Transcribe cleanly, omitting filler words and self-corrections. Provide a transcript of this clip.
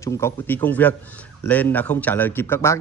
Trung có tí công việc nên là không trả lời kịp các bác.